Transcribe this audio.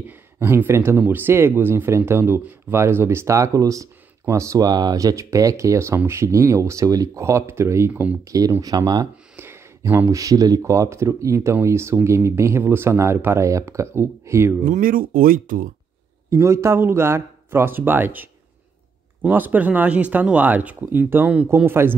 Enfrentando morcegos, enfrentando vários obstáculos, com a sua jetpack, aí, a sua mochilinha, ou o seu helicóptero, aí, como queiram chamar. É uma mochila helicóptero, e então isso, um game bem revolucionário para a época, o Hero. Número 8. Em oitavo lugar, Frostbite. O nosso personagem está no Ártico, então como faz